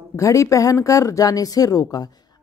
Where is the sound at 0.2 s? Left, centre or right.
Left.